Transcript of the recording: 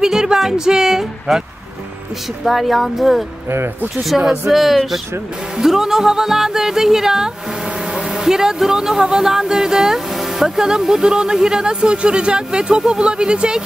Bilir bence. Işıklar yandı. Evet. Uçuşa Şimdi hazır. Kaçın. Drone'u havalandırdı Hira. Hira drone'u havalandırdı. Bakalım bu drone'u Hira nasıl uçuracak ve topu bulabilecek.